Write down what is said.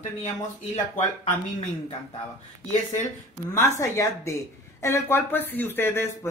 Teníamos y la cual a mí me encantaba, y es el Más Allá de, en el cual pues si ustedes pues